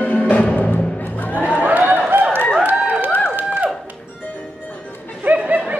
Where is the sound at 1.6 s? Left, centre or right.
Right.